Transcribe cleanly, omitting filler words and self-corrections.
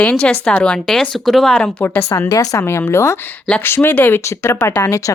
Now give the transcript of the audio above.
ఏం చేస్తారు అంటే శుక్రవారం పూట సంధ్యా సమయంలో లక్ష్మీదేవి చిత్రపటాన్ని